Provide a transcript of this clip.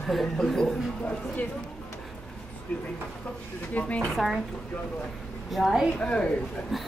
Excuse me. Excuse me, sorry. Right? Hey.